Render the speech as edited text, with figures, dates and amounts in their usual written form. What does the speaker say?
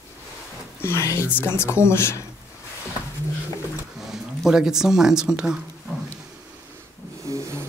Jetzt ist ganz komisch. Oder geht's noch mal eins runter?